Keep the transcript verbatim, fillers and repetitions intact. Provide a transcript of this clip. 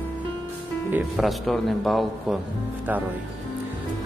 И просторный балкон второй.